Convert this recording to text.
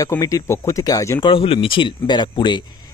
কমিটির পক্ষ থেকে আয়োজন করা হলো মিছিল ব্যারাকপুরে।